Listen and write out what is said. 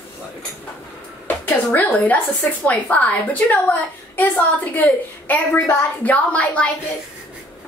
Like, Because really, that's a 6.5. But you know what? It's all to the good. Everybody, y'all might like it.